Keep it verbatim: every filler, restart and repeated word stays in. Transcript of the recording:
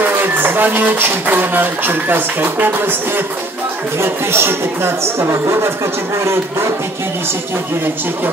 Звание чемпиона Черкасской области две тысячи пятнадцатого года в категории до пятидесяти девяти килограммов.